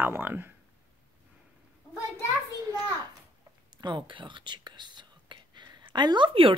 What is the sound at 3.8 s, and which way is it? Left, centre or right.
Speech, right.